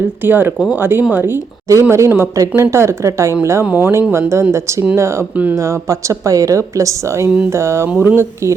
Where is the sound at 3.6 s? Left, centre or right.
Right.